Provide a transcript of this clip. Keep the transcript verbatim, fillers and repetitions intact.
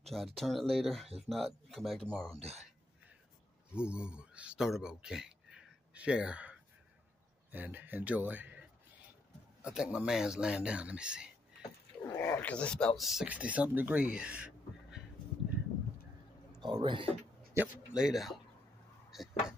Try to turn it later. If not, come back tomorrow and do it. Ooh, Starter Boat King. Share and enjoy. I think my man's laying down. Let me see. Because it's about sixty something degrees already. Yep, lay down.